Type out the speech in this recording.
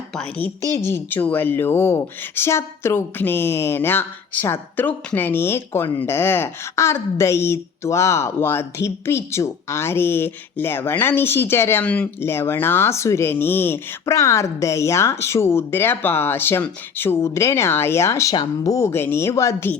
പരിത്യജിച്ചുവല്ലോ. ശത്രുഘ്നേന ശത്രുഘ്നനെ കൊണ്ട് അർദ്ദയിത്വ വധിപ്പിച്ചു. ആരെ? ലവണനിശിചരം ലവണാസുരനെ. പ്രാർത്ഥയ ശൂദ്രപാശം ശൂദ്രനായ ശംഭൂകനെ വധിച്ചു.